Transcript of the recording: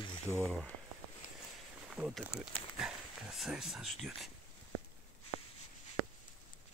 Здорово. Вот такой красавец нас ждет.